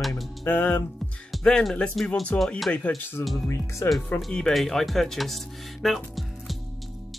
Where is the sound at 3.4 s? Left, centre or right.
Left.